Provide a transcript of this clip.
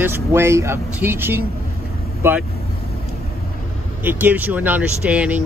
This way of teaching, but it gives you an understanding.